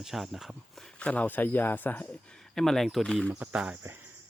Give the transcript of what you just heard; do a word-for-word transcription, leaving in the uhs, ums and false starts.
ชาตินะครับ ถ้าเราใช้ยาซะไอ้แมลงตัวดีมันก็ตายไป